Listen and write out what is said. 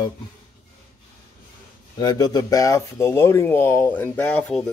And I built the loading wall and baffle that